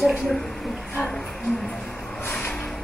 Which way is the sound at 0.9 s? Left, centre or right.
Centre.